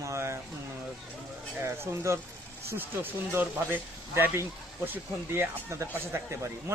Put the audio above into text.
সুন্দর, সুষ্ঠু, সুন্দরভাবে ড্রাইভিং প্রশিক্ষণ দিয়ে আপনাদের পাশে থাকতে পারি।